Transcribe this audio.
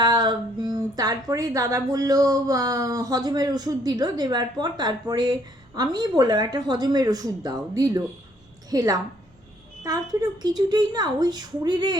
তারপরে দাদা বলল, হজমের ওষুধ দিল। দেওয়ার পর তারপরে আমিই বললাম একটা হজমের ওষুধ দাও, দিল, খেলাম। তারপরেও কিছুতেই না ওই শরীরে।